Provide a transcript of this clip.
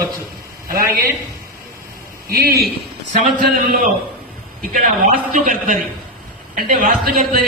అలాగే ఈ సంవత్సరంలో ఇక్కడ వాస్తుకర్తరి అంటే వాస్తుకర్తరి.